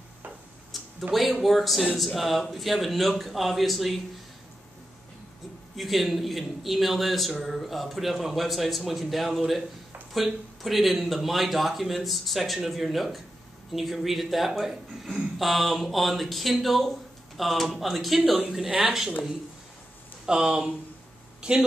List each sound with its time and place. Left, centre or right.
0.7 s a sound: centre
1.1 s a man's voice: centre
5.8 s a man's voice: centre
20.2 s speech: centre